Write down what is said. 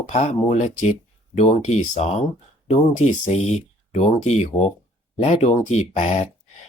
ภมูลจิตดวงที่2ดวงที่4ดวงที่6และดวงที่8